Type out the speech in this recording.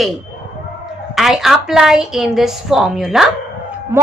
I apply in this formula.